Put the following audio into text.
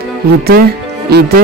ഇത്.